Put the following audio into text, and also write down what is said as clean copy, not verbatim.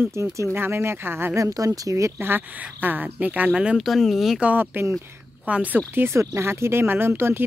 จริงๆนะคะแม่ๆค่ะเริ่มต้นชีวิตนะคะ ในการมาเริ่มต้นนี้ก็เป็นความสุขที่สุดนะคะที่ได้มาเริ่มต้นที่